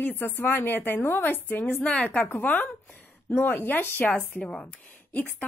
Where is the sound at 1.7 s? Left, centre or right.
Centre.